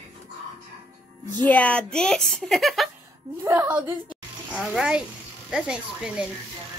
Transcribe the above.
Yeah, this. No, this. Alright, that ain't spinning.